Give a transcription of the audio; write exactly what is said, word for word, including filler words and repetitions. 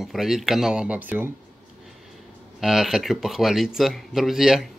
Равиль, канал обо всем. Хочу похвалиться, друзья.